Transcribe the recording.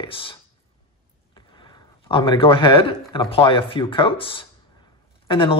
I'm going to go ahead and apply a few coats and then a